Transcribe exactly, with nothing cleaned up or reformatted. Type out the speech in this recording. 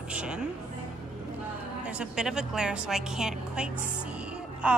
There's a bit of a glare, so I can't quite see.